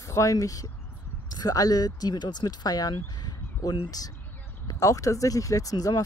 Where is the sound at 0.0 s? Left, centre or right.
Left.